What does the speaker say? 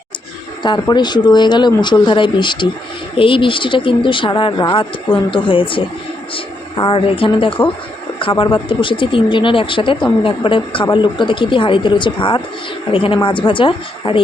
তারপরে শুরু হয়ে গেল মুষলধারায় বৃষ্টি। এই বৃষ্টিটা কিন্তু সারা রাত পর্যন্ত হয়েছে। আর এখানে দেখো খাবার বাড়তে বসেছি তিনজনের একসাথে। তো আমি একবারে খাবার লুকটা দেখিয়ে দিই। হাঁড়িতে রয়েছে ভাত, আর এখানে মাছ ভাজা, আর।